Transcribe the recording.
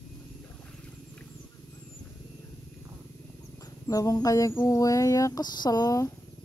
Lah wong kaya gue ya kesel.